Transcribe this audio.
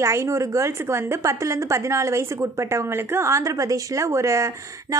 500 கேர்ள்ஸுக்கு வந்து 10லேருந்து 14 வயசுக்கு உட்பட்டவங்களுக்கு ஆந்திர பிரதேஷில் ஒரு